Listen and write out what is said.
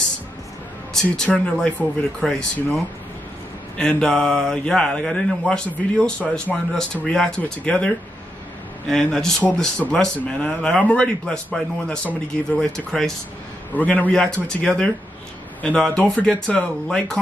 To turn their life over to Christ, you know? And yeah, like I didn't watch the video, so I just wanted us to react to it together. And I just hope this is a blessing, man. I'm already blessed by knowing that somebody gave their life to Christ. But we're going to react to it together. And don't forget to like, comment,